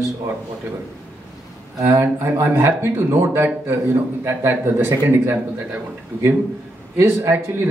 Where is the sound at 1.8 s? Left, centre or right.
Right.